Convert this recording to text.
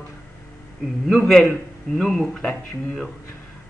Une nouvelle nomenclature.